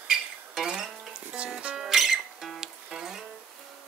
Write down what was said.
Let me see.